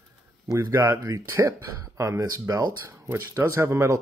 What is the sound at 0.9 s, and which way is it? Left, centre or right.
Speech, right.